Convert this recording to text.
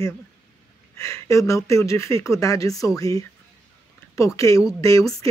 Eu não tenho dificuldade em sorrir, porque o Deus que